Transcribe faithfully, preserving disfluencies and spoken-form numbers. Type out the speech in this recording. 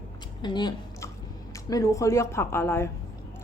อันนี้ไม่รู้เขาเรียกผักอะไร